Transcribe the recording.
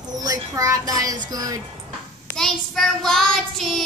Holy crap, that is good. Thanks for watching.